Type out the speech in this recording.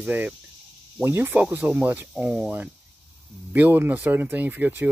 That when you focus so much on building a certain thing for your children,